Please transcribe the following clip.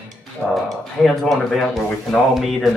hands-on event where we can all meet in